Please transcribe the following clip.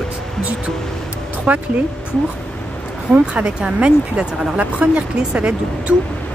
Du tout. Trois clés pour rompre avec un manipulateur. Alors la première clé, ça va être de tout